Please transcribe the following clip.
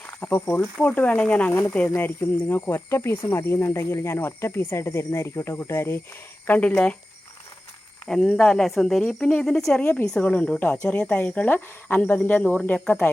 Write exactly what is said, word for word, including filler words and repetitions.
അപ്പോൾ full pot വേണമെങ്കിൽ ഞാൻ അങ്ങനെ തരുന്നതായിരിക്കും. നിങ്ങൾക്ക് ഒറ്റ പീസ് മതിയെന്നുണ്ടെങ്കിൽ ഞാൻ ഒറ്റ പീസായിട്ട് തരുന്നതായിരിക്കും കേട്ടോ കൂട്ടുകാരെ. കണ്ടില്ലേ, എന്താ അല്ലേ സുന്ദരി. പിന്നെ ഇതിന്റെ ചെറിയ പീസുകളുണ്ട് കേട്ടോ. ചെറിയ തൈകൾ അൻപതിന്റെ നൂറിന്റെ ഒക്കെ തൈ.